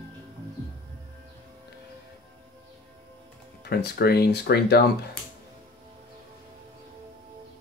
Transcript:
Print screen, screen dump.